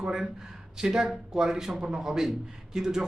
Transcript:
করেন সেটা কোয়ালিটি সম্পন্ন হবেই, কিন্তু যখন